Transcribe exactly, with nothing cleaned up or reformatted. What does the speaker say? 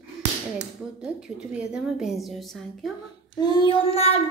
Evet, bu da kötü bir adama benziyor sanki ama. Minyonlar.